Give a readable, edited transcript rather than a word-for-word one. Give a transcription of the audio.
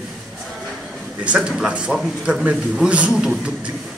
Et cette plateforme permet de résoudre.